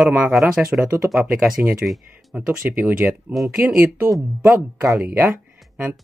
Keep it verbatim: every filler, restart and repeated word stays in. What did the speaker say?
Normal karena saya sudah tutup aplikasinya cuy. Untuk C P U Z. Mungkin itu bug kali ya. Nanti.